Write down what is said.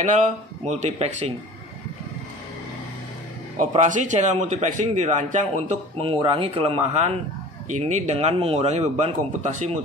Channel multiplexing. Operasi channel multiplexing dirancang untuk mengurangi kelemahan ini dengan mengurangi beban komputasi.